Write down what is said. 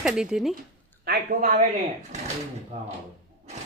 દીધી ની. કાંઈ આવે ને. કામ આવે.